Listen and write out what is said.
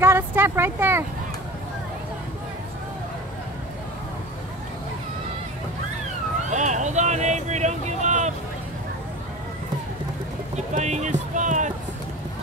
Got a step right there. Oh, hold on, Avery. Don't give up. Keep finding your spots.